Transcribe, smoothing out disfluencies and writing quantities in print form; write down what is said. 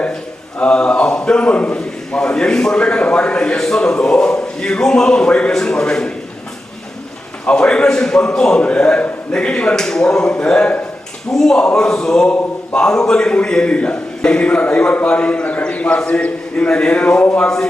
Abdomen ಹೆಂಗ್ ಬರ್ಬೇಕಂತ ಬಾಡಿನ ಎಸ್ ಅನ್ನೋದು ಈ ರೂಮಲ್ಲಿ ಒಂದು ವೈಬ್ರೇಷನ್ ಬರ್ಬೇಕು. ಆ ವೈಬ್ರೇಷನ್ ಬಂತು ಅಂದ್ರೆ negative energy ಓಡೋಗುತ್ತೆ. 2 hours Bahubali movie ಏನಿಲ್ಲ. ಹೆಂಗ್ ನಿಮ್ಮನ್ನ ಡೈವರ್ಟ್ ಮಾಡಿ, ನಿಮ್ಮನ್ನ ಕಟಿಂಗ್ ಮಾಡಿಸಿ, ನಿಮ್ಮನ್ನ ಏನೇನೋ ಮಾಡಿಸಿ.